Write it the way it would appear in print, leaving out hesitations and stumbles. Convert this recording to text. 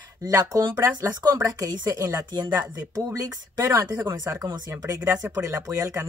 Las compras que hice en la tienda de Publix. Pero antes de comenzar, como siempre, gracias por el apoyo al canal.